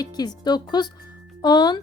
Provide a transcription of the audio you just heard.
8, 9, 10.